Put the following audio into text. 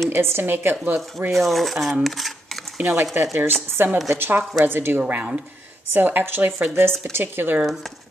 Is to make it look real, you know, like that there's some of the chalk residue around. So actually for this particular